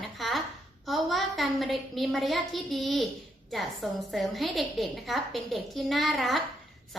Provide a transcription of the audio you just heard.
นะคะ เพราะว่าการมีมารยาทที่ดี จะส่งเสริมให้เด็กๆนะคะ เป็นเด็กที่น่ารัก